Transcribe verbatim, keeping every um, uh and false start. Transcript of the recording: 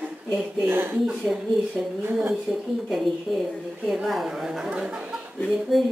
Este, dicen, dicen, y uno dice, qué inteligente, qué bárbaro. Y después.